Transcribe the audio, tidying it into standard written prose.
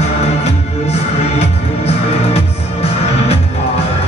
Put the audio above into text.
To the space.